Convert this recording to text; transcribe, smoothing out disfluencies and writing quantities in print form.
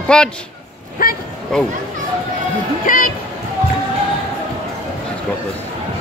Punch! Punch! Oh. Kick! She's got this.